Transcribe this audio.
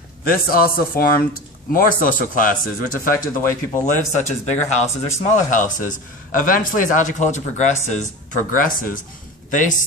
This also formed more social classes, which affected the way people lived, such as bigger houses or smaller houses. Eventually, as agriculture progresses, they